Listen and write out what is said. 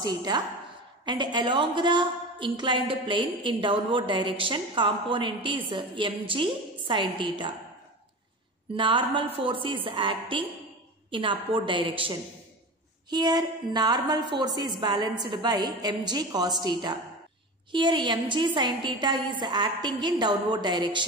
Theta, and along the inclined plane in downward direction component is mg sin theta. Normal force is acting in upward direction. Here normal force is balanced by mg cos theta. Here mg sin theta is acting in downward direction.